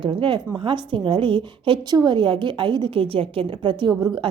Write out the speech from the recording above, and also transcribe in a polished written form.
ಅಂದರೆ ಮಾರ್ಚ್ ತಿಂಗಳಲ್ಲಿ ಹೆಚ್ಚುವರಿಯಾಗಿ 5 ಕೆಜಿ ಅಕ್ಕಿ, ಅಂದರೆ ಪ್ರತಿಯೊಬ್ಬರಿಗೂ.